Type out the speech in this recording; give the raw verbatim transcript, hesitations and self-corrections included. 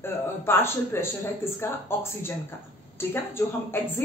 Partial pressure है किसका, oxygen का, ठीक है ना, जो हम एक्सहेल।